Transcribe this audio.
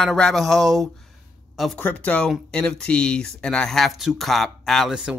A rabbit hole of crypto NFTs, and I have to cop Alice in